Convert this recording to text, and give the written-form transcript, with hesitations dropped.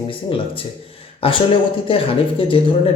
Missing লাগছে। আসলে অতীতে হানিফকে যে ধরনের